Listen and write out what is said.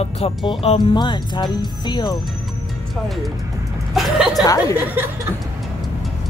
A couple of months. How do you feel? Tired. Tired.